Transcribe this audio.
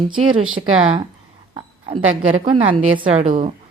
రుషిక దగ్గరకు నందేశాడు.